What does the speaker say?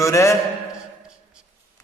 Göre.